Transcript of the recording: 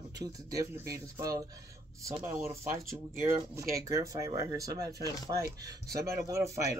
The truth is definitely being exposed. Somebody want to fight you. We got girl fight right here. Somebody trying to fight. Somebody want to fight.